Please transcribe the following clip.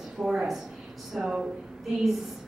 For us. So these